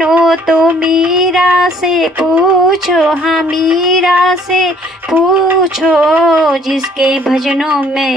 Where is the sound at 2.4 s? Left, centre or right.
Centre.